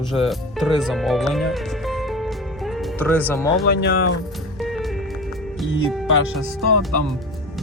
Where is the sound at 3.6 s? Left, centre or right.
Left.